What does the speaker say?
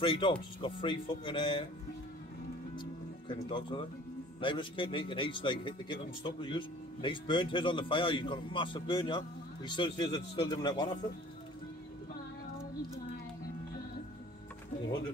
Three dogs. He's got three fucking what kind of dogs are they? An Irish kid, and he's like, they give him stuff to use. And he's burnt his on the fire. He's got a massive burn, yeah. He still says it's still living at one after him. 100.